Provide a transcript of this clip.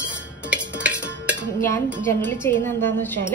ഞാൻ ജനറലി ചെയ്യുന്ന എന്താണെന്ന് വെച്ചാൽ,